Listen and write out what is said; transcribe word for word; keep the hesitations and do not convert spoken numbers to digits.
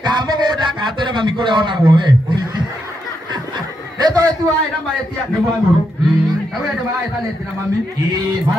Ka mũgũnda katwĩre mami kũrĩa onagwo we. Nĩtũgĩtuaĩ na mahĩtia nĩ mũkũrũ. Na gwĩ andũ marahĩtanĩtie na mami. Ĩĩ.